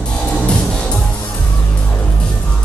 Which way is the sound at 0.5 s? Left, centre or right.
Centre.